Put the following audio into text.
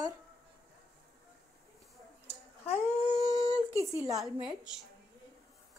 हल्की सी लाल मिर्च।